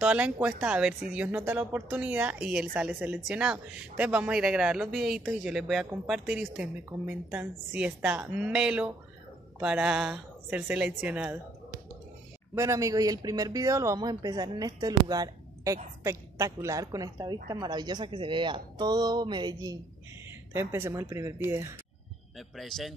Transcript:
Toda la encuesta a ver si Dios nos da la oportunidad y él sale seleccionado. Entonces vamos a ir a grabar los videitos y yo les voy a compartir y ustedes me comentan si está melo para ser seleccionado. Bueno amigos, y el primer video lo vamos a empezar en este lugar espectacular con esta vista maravillosa que se ve a todo Medellín. Entonces empecemos el primer video. Me presento.